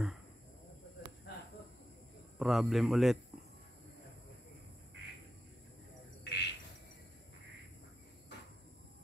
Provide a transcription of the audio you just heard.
Problem ulit.